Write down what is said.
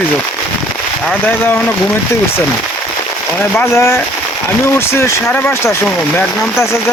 আর দেখা যায় এখনো ঘুমের উঠছে না। অনেক বাজে, আমি উঠছি 5:30টার সময়, মেঘ নামতেছে যে।